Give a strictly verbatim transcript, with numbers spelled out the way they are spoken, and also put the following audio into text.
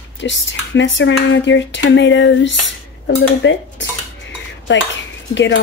Just mess around with your tomatoes a little bit. Like, get all